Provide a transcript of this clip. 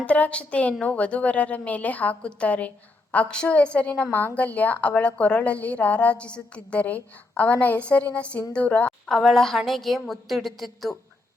ಮಂತ್ರಾಕ್ಷತೆಯನ್ನು ವಧುವರರ ಮೇಲೆ ಹಾಕುತ್ತಾರೆ. ಅಕ್ಷು ಹೆಸರಿನ ಮಾಂಗಲ್ಯ ಅವಳ ಕೊರಳಲ್ಲಿ ರಾರಾಜಿಸುತ್ತಿದ್ದರೆ ಅವನ ಹೆಸರಿನ ಸಿಂಧೂರ ಅವಳ ಹಣೆಗೆ ಮುತ್ತಿಡುತ್ತಿತ್ತು.